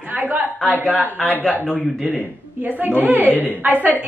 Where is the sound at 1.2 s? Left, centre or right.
Centre.